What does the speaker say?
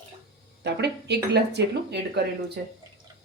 તો આપણે એક ગ્લાસ જેટલું એડ કરેલું છે.